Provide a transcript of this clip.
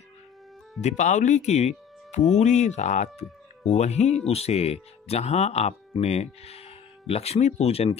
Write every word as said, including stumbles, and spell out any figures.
दीपावली की पूरी रात वहीं उसे जहां आपने लक्ष्मी पूजन।